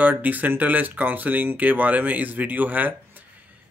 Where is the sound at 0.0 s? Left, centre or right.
Right.